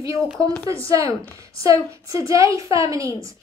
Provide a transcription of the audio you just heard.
Your comfort zone. So today, feminines,